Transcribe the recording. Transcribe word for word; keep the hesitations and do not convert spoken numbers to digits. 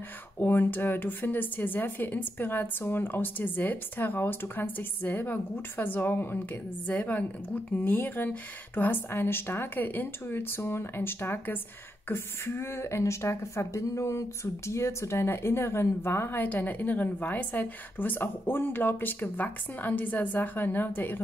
Und äh, du findest hier sehr viel Inspiration aus dir selbst heraus. Du kannst dich selber gut versorgen und selber gut nähren. Du hast eine starke Intuition, ein starkes Gefühl, eine starke Verbindung zu dir, zu deiner inneren Wahrheit, deiner inneren Weisheit. Du wirst auch unglaublich gewachsen an dieser Sache, ne? Der